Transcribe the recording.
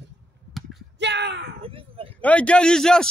Hey, gel.